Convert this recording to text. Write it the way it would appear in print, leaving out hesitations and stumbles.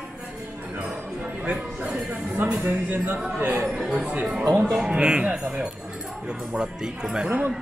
え、臭み全然なくて美味しい。あ、本当？うん。みんなで食べよう。色ももらっていい？ごめん。これも。